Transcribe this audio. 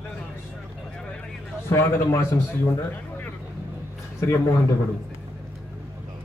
സ്വാഗതം ആശംസിച്ചുകൊണ്ട് ശ്രീ എം മോഹൻ കൊടുക്കും.